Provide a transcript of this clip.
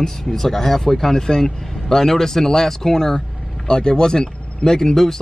It's like a halfway kind of thing. But I noticed in the last corner, like it wasn't making boost.